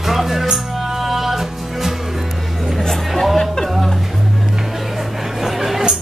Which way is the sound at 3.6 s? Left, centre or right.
Centre.